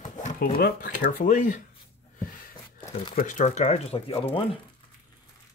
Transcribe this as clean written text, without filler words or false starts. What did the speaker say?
Pull it up carefully. Got a quick start guide, just like the other one.